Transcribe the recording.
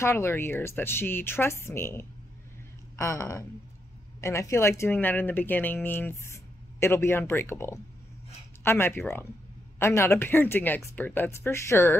Toddler years, that she trusts me. And I feel like doing that in the beginning means it'll be unbreakable. I might be wrong. I'm not a parenting expert, that's for sure.